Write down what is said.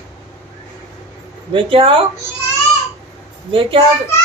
लेके आओ, लेके आओ।